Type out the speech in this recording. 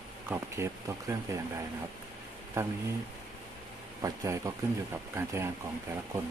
กรอบเคสตัวเครื่องแต่อย่างใดนะครับ ทั้งนี้ ปัจจัยก็ขึ้นอยู่กับการใช้งานของแต่ละคน